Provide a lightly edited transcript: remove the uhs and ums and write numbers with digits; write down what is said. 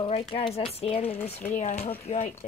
Alright guys, that's the end of this video. I hope you liked it.